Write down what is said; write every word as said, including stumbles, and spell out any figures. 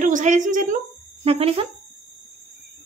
গুচাই দিচোন জেঠনো ঢাকনিখন।